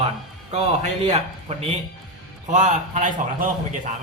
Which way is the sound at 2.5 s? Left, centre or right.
Right.